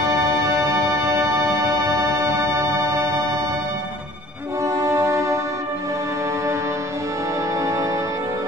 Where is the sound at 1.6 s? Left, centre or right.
Right.